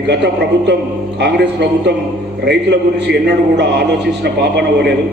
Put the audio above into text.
గత ప్రభుత్వం కాంగ్రెస్ ప్రభుత్వం రైతుల గురించి ఎన్నడూ కూడా ఆలోచించిన పాపన పోలేదు.